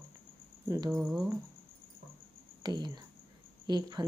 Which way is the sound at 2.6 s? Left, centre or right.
Centre.